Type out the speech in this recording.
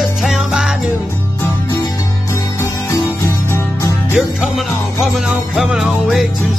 Town by noon. You're coming on, coming on, coming on way too.